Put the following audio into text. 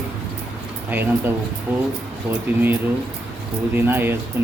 తగినంత ఉప్పు, కొత్తిమీర, పుదీనా వేసుకుని.